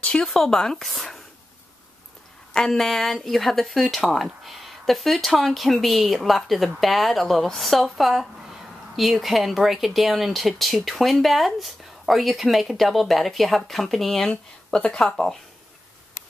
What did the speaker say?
Two full bunks, and then you have the futon. The futon can be left as a bed, a little sofa. You can break it down into two twin beds, or you can make a double bed if you have company in with a couple.